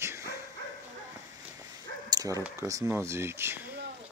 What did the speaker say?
Korobkasi nozik.